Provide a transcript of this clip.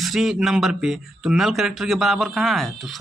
तीसरी नंबर पे, तो नल कैरेक्टर के बराबर कहाँ है, तो।